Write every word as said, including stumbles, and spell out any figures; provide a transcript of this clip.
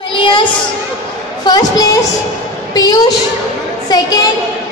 Years, first place Piyush, second.